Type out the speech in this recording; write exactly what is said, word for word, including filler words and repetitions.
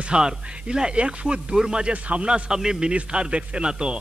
Sir, ইলা এক foot দূর মাঝে সামনাসামনি মিনিস্টার দেখছে না তো।